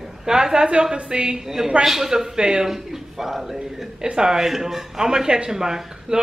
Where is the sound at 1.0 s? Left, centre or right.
Right.